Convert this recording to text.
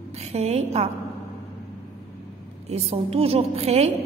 Prêts à. Ils sont toujours prêts.